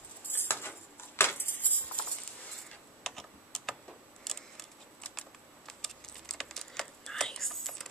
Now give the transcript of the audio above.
Nice.